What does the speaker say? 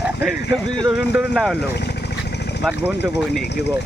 বিশ্ব সুন্দর না হলো বাট বোন তো বই নেই কি।